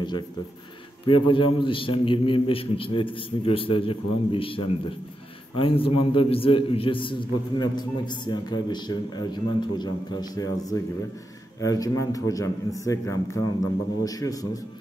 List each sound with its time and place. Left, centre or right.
1.3 s a man's voice: centre